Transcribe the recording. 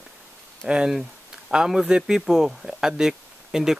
And I'm with the people in the